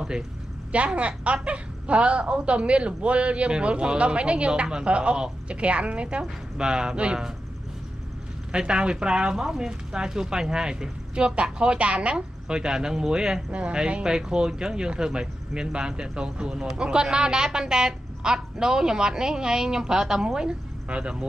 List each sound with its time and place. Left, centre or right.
0.7 s a woman's voice: right
8.5 s speech: centre